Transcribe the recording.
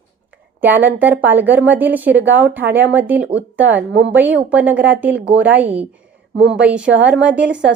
त्यानंतर पालघरमधील शिरगाव, ठाण्यामधील उत्तन, मुंबई उपनगरातील गोराई, मुंबई शहरमधील.